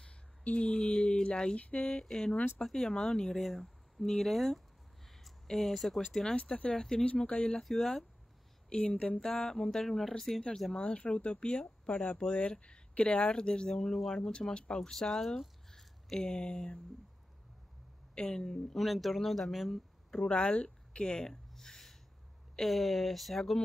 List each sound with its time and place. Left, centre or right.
0.0 s a sound: left
1.9 s speech: centre
6.3 s speech: left
6.8 s speech: centre
7.1 s speech: left
7.6 s speech: centre
8.6 s speech: left
9.2 s speech: centre; by 13.3 s left
13.3 s speech: centre
18.1 s speech: centre
20.2 s speech: left
21.3 s a sound: centre
22.6 s speech: centre